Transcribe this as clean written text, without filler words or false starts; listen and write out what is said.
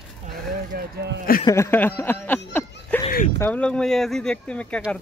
अरे गजब। सब लोग मुझे ऐसे ही देखते, मैं क्या करता।